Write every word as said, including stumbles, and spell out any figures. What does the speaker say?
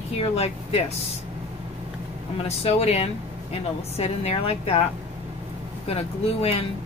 Here like this. I'm gonna sew it in and it'll sit in there like that. I'm gonna glue in.